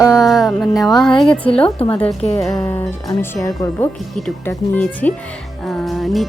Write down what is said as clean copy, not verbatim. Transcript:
নেওয়া হয়ে গেছিলো, তোমাদেরকে আমি শেয়ার করব কী কী টুকটাক নিয়েছি।